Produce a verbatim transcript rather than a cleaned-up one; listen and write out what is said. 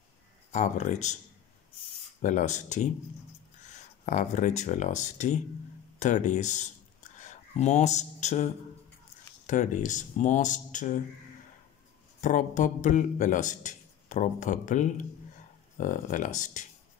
Average velocity, average velocity. Third is most, third is most probable velocity, probable uh, velocity.